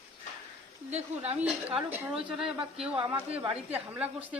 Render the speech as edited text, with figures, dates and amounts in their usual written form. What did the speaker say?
দেখুন, আমি কারো প্ররোচনায় বা কেউ আমাকে বাড়িতে হামলা করছে।